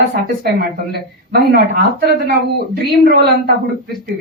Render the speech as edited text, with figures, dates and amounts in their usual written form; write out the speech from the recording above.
Satisfy ಮಾಡ್ತಂದ್ರೆ why not? ಆ ತರದ್ ನಾವು ಡ್ರೀಮ್ ರೋಲ್ ಅಂತ ಹುಡುಕ್ತಿರ್ತೀವಿ.